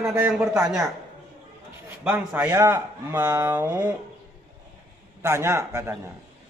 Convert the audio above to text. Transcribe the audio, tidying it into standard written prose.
Ada yang bertanya, "Bang, saya mau tanya," katanya.